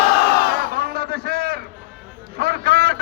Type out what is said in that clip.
বাংলাদেশের সরকার।